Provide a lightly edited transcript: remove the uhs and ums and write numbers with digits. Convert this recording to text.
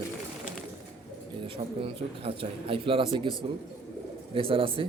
এই যে সব কিছু খাঁচায়, হাইফ্লার আছে, কিছু রেসার আছে।